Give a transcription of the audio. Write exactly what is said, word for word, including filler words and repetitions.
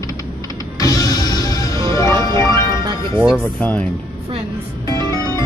Oh, they love you. Come back with Four of a kind. Friends.